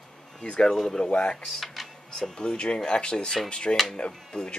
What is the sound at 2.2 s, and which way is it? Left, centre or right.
Speech, centre.